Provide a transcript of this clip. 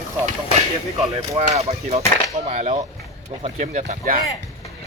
ขอบตรง concave นี่ก่อนเลยเพราะว่าบางทีเราตัดเข้ามาแล้วตรง concave มันจะตัดยาก